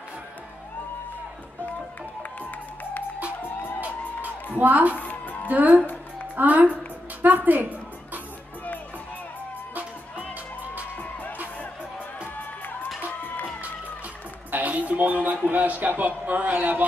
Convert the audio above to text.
3, 2, 1, partez! Allez, tout le monde, on encourage K-pop 1 à l'avant.